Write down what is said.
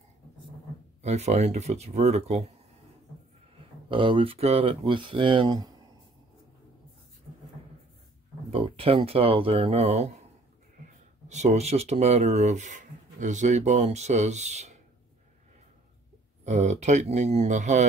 I find, if it's vertical. We've got it within about 10 thou there now. So it's just a matter of, as ABOM says, tightening the high